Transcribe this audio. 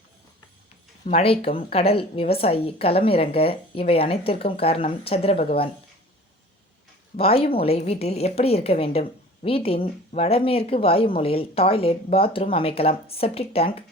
மழைக்கும் கடல் விவசாயி களம் இறங்க இவை அனைத்திற்கும் காரணம் சந்திர பகவான். வாயு மூலை வீட்டில் எப்படி இருக்க வேண்டும்? வீட்டின் வடமேற்கு வாயு மூலையில் டாய்லெட், பாத்ரூம் அமைக்கலாம். Septic tank.